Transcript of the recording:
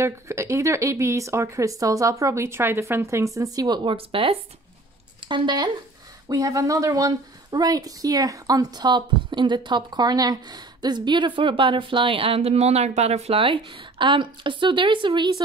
Either ABs or crystals. I'll probably try different things and see what works best. And then we have another one right here on top, in the top corner. This beautiful butterfly and the monarch butterfly. So there is a reason.